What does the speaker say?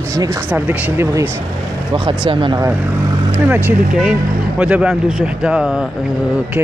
كتختار داكشي اللي بغيتي واخا الثمن غالي. المهم هادشي اللي كاين. ودابا ندوزو حدا.